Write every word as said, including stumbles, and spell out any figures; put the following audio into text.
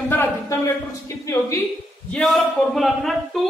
अंदर अधिकतम इलेक्ट्रॉन कितनी होगी, ये वाला फॉर्मूला अपना टू।